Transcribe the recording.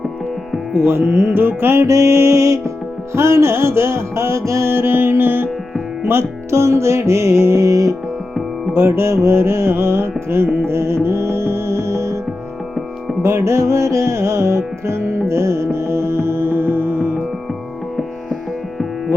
ಒಂದು ಕಡೆ ಹಣದ ಹಗರಣ, ಮತ್ತೊಂದೆಡೆ ಬಡವರ ಆಕ್ರಂದನ, ಬಡವರ ಆಕ್ರಂದನ.